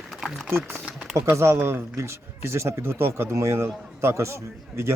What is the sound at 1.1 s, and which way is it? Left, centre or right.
Speech, right.